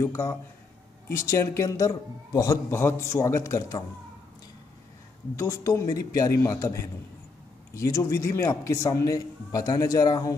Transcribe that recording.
का इस चैनल के अंदर बहुत बहुत स्वागत करता हूं। दोस्तों, मेरी प्यारी माता बहनों, ये जो विधि मैं आपके सामने बताने जा रहा हूं।